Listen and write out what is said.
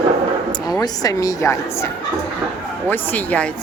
Ось самі яйця. Ось і яйця.